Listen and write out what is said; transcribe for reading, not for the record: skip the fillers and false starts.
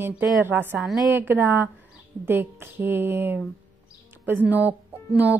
De raza negra, de que pues no.